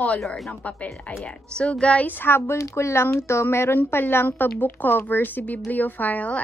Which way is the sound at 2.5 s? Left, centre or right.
Left.